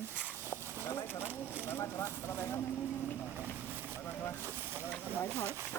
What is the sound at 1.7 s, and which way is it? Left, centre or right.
Speech, left.